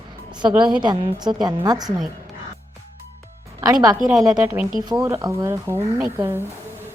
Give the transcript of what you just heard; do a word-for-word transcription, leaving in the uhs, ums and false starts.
सगळं हे त्यांचं त्यांनाच माहीत. आणि बाकी राहिल्या त्या twenty four hour home maker.